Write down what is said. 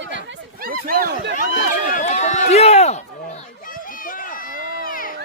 그렇지. 뛰어!